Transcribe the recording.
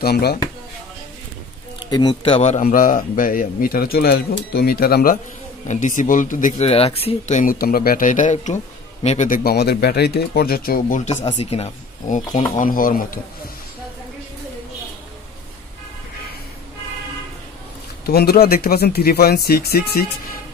তো আমরা এই মুহূর্তে আবার আমরা মিটারে চলে আসবো। তো মিটার আমরা ডিসি ভোল্ট দেখতে রাখছি। তো এই মুহূর্তে আমরা ব্যাটারিটা একটু মেপে দেখবো আমাদের ব্যাটারিতে পর্যাপ্ত ভোল্টেজ আছে কিনা ও ফোন অন হওয়ার মতো। তো বন্ধুরা দেখতে পাচ্ছেন 3.666।